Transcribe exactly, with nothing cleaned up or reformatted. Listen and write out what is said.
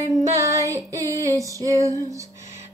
My issues.